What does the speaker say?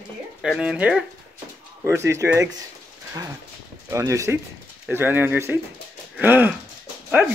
Any in here? Where's the Easter eggs? On your seat? Is there any on your seat? I've